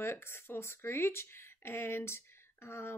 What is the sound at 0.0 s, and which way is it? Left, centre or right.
Speech, left.